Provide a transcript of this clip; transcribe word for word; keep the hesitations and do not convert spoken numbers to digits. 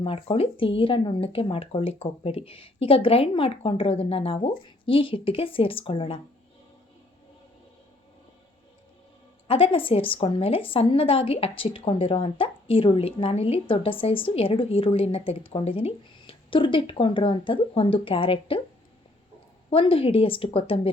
ಮಾಡ್ಕೊಳ್ಳಿ, ತೀರ ನುಣ್ಣಕ್ಕೆ ಮಾಡ್ಕೊಳ್ಳಿಕ್ಕೆ ಹೋಗಬೇಡಿ. ಈಗ ಗ್ರೈಂಡ್ ಮಾಡ್ಕೊಂಡಿರೋದನ್ನು ನಾವು ಈ ಹಿಟ್ಟಿಗೆ ಸೇರಿಸ್ಕೊಳ್ಳೋಣ. ಅದನ್ನು ಸೇರಿಸ್ಕೊಂಡ್ಮೇಲೆ ಸಣ್ಣದಾಗಿ ಹಚ್ಚಿಟ್ಕೊಂಡಿರೋ ಅಂಥ ಈರುಳ್ಳಿ, ನಾನಿಲ್ಲಿ ದೊಡ್ಡ ಸೈಜು ಎರಡು ಈರುಳ್ಳಿನ ತೆಗೆದುಕೊಂಡಿದ್ದೀನಿ. ತುರಿದಿಟ್ಕೊಂಡಿರೋ ಅಂಥದ್ದು ಒಂದು ಕ್ಯಾರೆಟ್, ಒಂದು ಹಿಡಿಯಷ್ಟು ಕೊತ್ತಂಬರಿ.